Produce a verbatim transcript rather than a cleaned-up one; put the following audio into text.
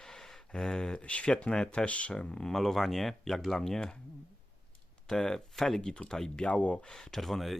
E, świetne też malowanie, jak dla mnie. Te felgi tutaj biało-czerwone.